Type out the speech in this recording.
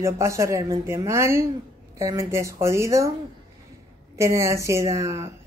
Lo paso realmente mal, realmente es jodido. Tener ansiedad.